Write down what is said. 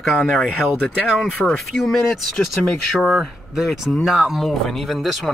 On there, I held it down for a few minutes just to make sure that it's not moving. Even this one